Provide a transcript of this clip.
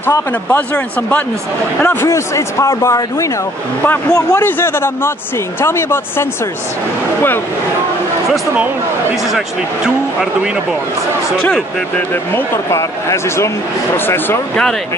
Top and a buzzer and some buttons, and obviously it's powered by Arduino. But what is there that I'm not seeing? Tell me about sensors. Well, first of all, this is actually two Arduino boards. So two. The motor part has its own processor. Got it.